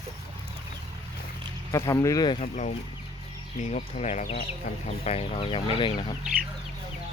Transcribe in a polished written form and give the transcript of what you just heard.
ก็ทำเรื่อยๆครับ เรา มีงบเท่าไหร่เราก็ทำไปเรายังไม่เร่งนะครับ